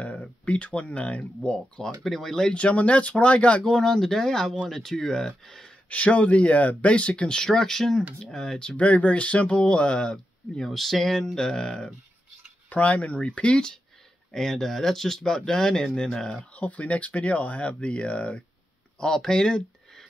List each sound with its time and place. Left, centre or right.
0.5 s speech: left
2.0 s speech: centre
2.5 s speech: left
3.7 s speech: centre
5.9 s speech: left
8.7 s speech: left
12.6 s speech: left
16.5 s speech: left
18.9 s speech: centre